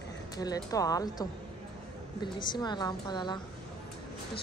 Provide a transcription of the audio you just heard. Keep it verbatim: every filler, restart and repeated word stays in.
Il letto alto, bellissima la lampada là.